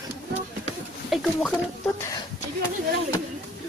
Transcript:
Gue mau kentut.